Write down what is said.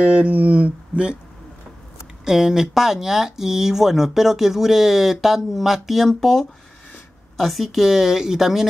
En España. Y bueno, espero que dure tan más tiempo. Así que, y también.